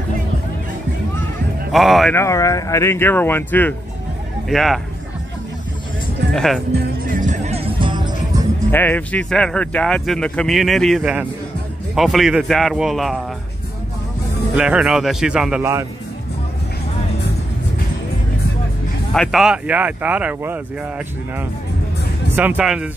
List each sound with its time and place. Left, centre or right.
1.7 s speech: centre
2.1 s speech: centre
6.3 s speech: centre
6.7 s music: right; by 8.5 s centre
8.7 s speech: centre
14.5 s speech: centre
19.1 s speech: centre
22.3 s speech: centre